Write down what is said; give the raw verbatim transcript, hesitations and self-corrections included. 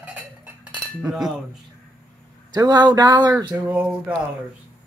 Two dollars. Two whole dollars? Two old dollars.